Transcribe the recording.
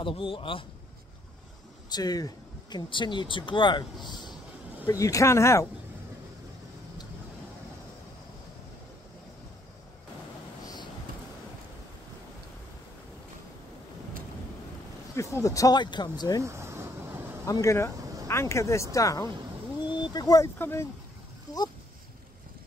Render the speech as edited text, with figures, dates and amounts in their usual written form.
The water to continue to grow, but you can help. Before the tide comes in, I'm going to anchor this down. Ooh, big wave coming. Whoop.